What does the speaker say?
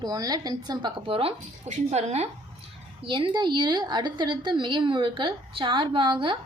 1ல் 10th some பார்க்க போகிறோம். கொஷின் பாருங்கள். எந்த இரு அடுத்தடுத்த மிகைமுழுக்கள் சார்பாக